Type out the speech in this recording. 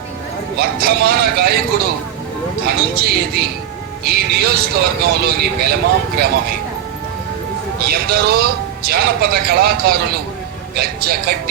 వర్ధమాన గాయకుడు ధనుంజయది ఈ నియోజకవర్గంలోని బెలమాం గ్రామమే. ఎందరో జానపద కళాకారులు గజ్జ కట్టి.